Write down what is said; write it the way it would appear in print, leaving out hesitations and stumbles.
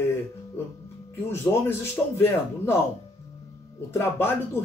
que os homens estão vendo. Não. O trabalho do